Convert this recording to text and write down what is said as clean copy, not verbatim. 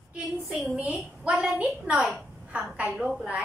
กินสิ่งนี้วันละนิดหน่อยห่างไกลโรคร้าย